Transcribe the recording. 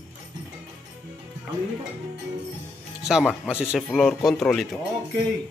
Kalau ini, Pak? Sama, masih floor control itu. Oke.